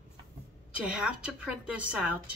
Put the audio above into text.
To have to print this out.